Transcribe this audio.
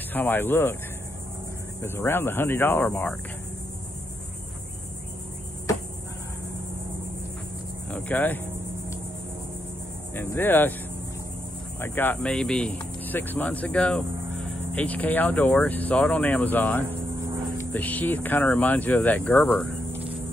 Time I looked, it was around the $100 mark. Okay. And this I got maybe 6 months ago. HK Outdoors, saw it on Amazon. The sheath kind of reminds me of that Gerber.